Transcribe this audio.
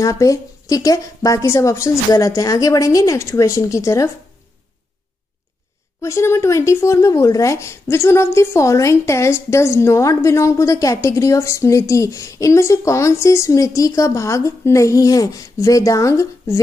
यहाँ पे, ठीक है, बाकी सब ऑप्शंस गलत हैं। आगे बढ़ेंगे नेक्स्ट क्वेश्चन की तरफ। क्वेश्चन नंबर 24 में बोल रहा है which one of the following test does not belong to the category of Smriti. इनमें से कौन सी स्मृति का भाग नहीं है? वेदांग,